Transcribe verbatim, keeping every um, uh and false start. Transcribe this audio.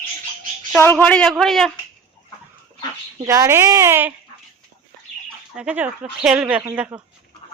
চল ঘরে যা, ঘরে যা, যা রে। দেখেছো, খেলবে এখন, দেখো।